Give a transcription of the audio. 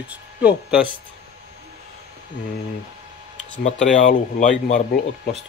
Jo, test. Z materiálu Light Marble od Plastu.